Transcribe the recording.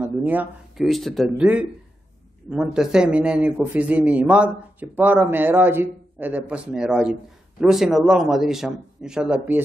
Dunia. Kjo ishte të dy, mund të themi ne një kufizimi i madh që para Mi'raxhit edhe pas Mi'raxhit. Lusim Allahu Madhërishëm, inshallah pjesë.